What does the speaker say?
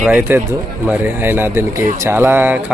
రైతెద్దు. మరి ఆయన దీనికి చాలా.